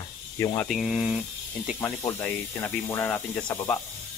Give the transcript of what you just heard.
Yung ating intake manifold ay tinabi muna natin dyan sa baba.